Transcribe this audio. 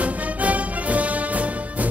(no speech)